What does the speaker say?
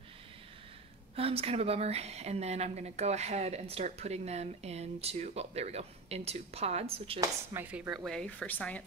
It's kind of a bummer. And then I'm gonna go ahead and start putting them into, well, there we go, into pods, which is my favorite way for science.